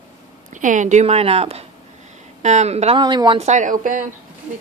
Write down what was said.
and do mine up. But I'm going to leave one side open.